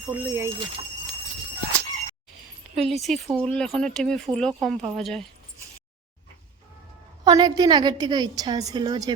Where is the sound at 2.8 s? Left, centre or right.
Centre.